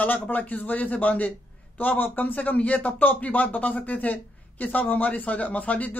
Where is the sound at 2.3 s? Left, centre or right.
Left.